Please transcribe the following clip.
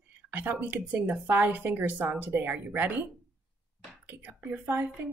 I thought we could sing the Five Fingers song today. Are you ready? Kick up your five fingers.